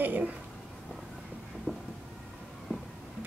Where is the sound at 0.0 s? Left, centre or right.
Right.